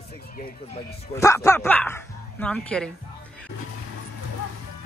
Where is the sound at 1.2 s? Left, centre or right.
Centre.